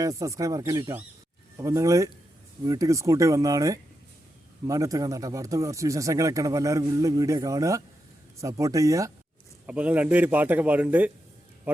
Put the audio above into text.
Subscribe മറക്കല്ലിട്ടാ. അപ്പം നിങ്ങൾ വീട്ടിലേക്ക് സ്കൂട്ടി വന്നാണ് ഉമ്മാനത്ത് കന്നാട്ടോ. അപ്പോൾ അടുത്ത കുറച്ച് വിശേഷങ്ങളൊക്കെയാണ്. അപ്പോൾ എല്ലാവരും ഫുള്ള് വീഡിയോ കാണുക, സപ്പോർട്ട് ചെയ്യുക. അപ്പോൾ നിങ്ങൾ രണ്ടുപേര് പാട്ടൊക്കെ പാടുന്നുണ്ട്.